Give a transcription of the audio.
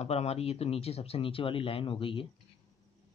पर हमारी ये तो नीचे सबसे नीचे वाली लाइन हो गई है।